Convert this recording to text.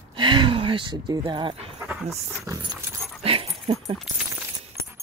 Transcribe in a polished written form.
I should do that.